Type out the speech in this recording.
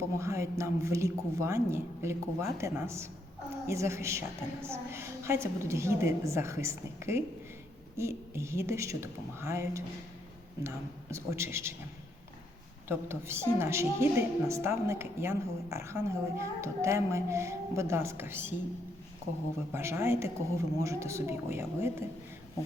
Допомагають нам в лікуванні, лікувати нас і захищати нас. Хай це будуть гіди-захисники і гіди, що допомагають нам з очищенням. Тобто всі наші гіди, наставники, янголи, архангели, тотеми, будь ласка, всі, кого ви бажаєте, кого ви можете собі уявити.